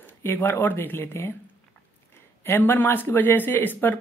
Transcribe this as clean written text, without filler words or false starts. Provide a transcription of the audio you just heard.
एक बार और देख लेते हैं। M1 मास की वजह से इस पर